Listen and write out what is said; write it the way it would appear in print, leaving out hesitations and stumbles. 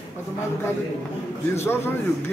Automatically, the instruction you give.